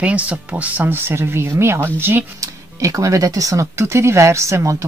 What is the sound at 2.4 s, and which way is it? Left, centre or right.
Speech, right.